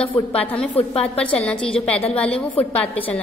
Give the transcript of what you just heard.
Footpath, हमें footpath पर चलना चाहिए, जो पैदल वाले वो फुटपाथ पे चलना।